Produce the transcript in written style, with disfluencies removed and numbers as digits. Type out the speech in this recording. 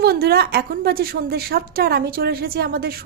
বন্ধুরা, এখন বাজে সন্ধ্যে 7টা আর আমি চলে এসেছি আমাদের।